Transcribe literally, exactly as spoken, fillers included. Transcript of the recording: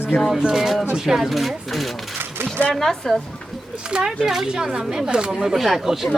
Hoş geldiniz. İşler nasıl? İşler biraz canlanmaya başladı. Güzel.